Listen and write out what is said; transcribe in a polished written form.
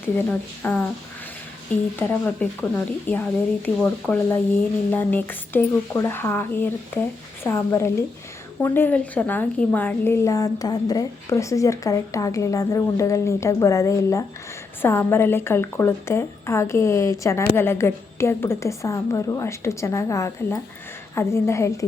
ಇದೆ ನೋಡಿ. ಈ ಥರ ಬರಬೇಕು ನೋಡಿ, ಯಾವುದೇ ರೀತಿ ಒಡ್ಕೊಳ್ಳಲ್ಲ, ಏನಿಲ್ಲ. ನೆಕ್ಸ್ಟ್ ಡೇಗೂ ಕೂಡ ಹಾಗೆ ಇರುತ್ತೆ ಸಾಂಬಾರಲ್ಲಿ. ಉಂಡೆಗಳು ಚೆನ್ನಾಗಿ ಮಾಡಲಿಲ್ಲ ಅಂತ ಅಂದರೆ, ಪ್ರೊಸೀಜರ್ ಕರೆಕ್ಟ್ ಆಗಲಿಲ್ಲ ಅಂದರೆ ಉಂಡೆಗಳು ನೀಟಾಗಿ ಬರೋದೇ ಇಲ್ಲ, ಸಾಂಬಾರಲ್ಲೇ ಕಳ್ಕೊಳ್ಳುತ್ತೆ. ಹಾಗೆ ಚೆನ್ನಾಗಲ್ಲ, ಗಟ್ಟಿಯಾಗಿಬಿಡುತ್ತೆ ಸಾಂಬಾರು, ಅಷ್ಟು ಚೆನ್ನಾಗಿ ಆಗಲ್ಲ. ಅದರಿಂದ ಹೇಳ್ತೀನಿ.